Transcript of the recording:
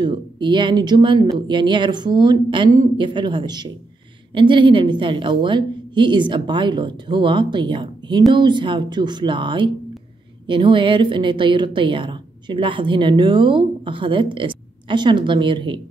يعني جمل يعني يعرفون أن يفعلوا هذا الشيء. عندنا هنا المثال الأول: He is a pilot، هو طيار. He knows how to fly، يعني هو يعرف أنه يطير الطيارة. شو نلاحظ هنا؟ Know أخذت s عشان الضمير he.